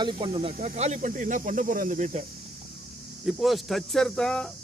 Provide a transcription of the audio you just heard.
காலி பண்ணணும்னாக்கா காலி பண்ணிட்டு என்ன பண்ண போகிறோம் அந்த வீட்டை? இப்போது ஸ்ட்ரக்சர் தான்.